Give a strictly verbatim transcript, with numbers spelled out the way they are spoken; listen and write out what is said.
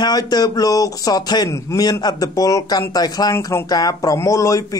ហើយទើបលោកសថេនមានឥទ្ធិពលកាន់តែខ្លាំងក្នុងការប្រមូលលុយពី